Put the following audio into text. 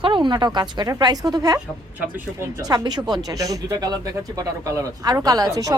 করা, ওড়নাটাও কাজ করে। এটার প্রাইস কত ভাইয়া? 2650। 2650। এখন দুইটা কালার দেখাচ্ছি, বাট আরো কালার আছে। আরো কালার আছে।